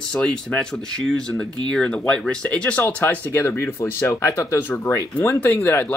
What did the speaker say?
Sleeves to match with the shoes and the gear and the white wrist. It just all ties together beautifully, so I thought those were great. One thing that I'd